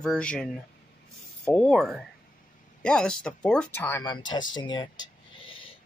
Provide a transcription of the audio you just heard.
Version 4. Yeah, this is the fourth time I'm testing it.